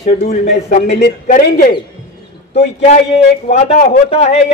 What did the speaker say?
Schedule में सम्मिलित करेंगे। तो क्या ये एक वादा होता है?